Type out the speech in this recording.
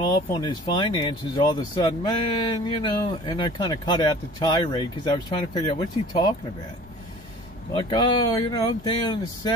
Off on his finances all of a sudden, man, you know, and I kind of cut out the tirade because I was trying to figure out what's he talking about. Like, oh, you know, I'm down in the